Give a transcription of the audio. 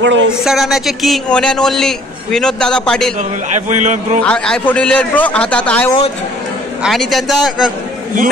सडाणाचे king, one and only Vinod Dada Patil. iPhone 11 Pro. iPhone 11 Pro, हातात I watch आणि त्यांचा.